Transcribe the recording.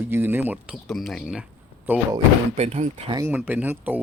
ยืนได้หมดทุกตำแหน่งนะ ตัวเขาเองมันเป็นทั้งแท้งมันเป็นทั้งตั